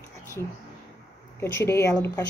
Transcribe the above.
Aqui. Eu tirei ela do caixinho.